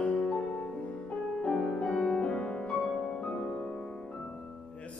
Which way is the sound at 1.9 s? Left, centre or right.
Centre.